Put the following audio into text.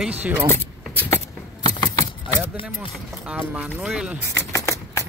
Allá tenemos a Manuel.